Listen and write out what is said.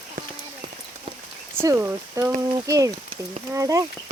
ചൂട്ടും കെട്ടി.